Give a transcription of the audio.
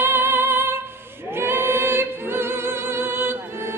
Gave proof.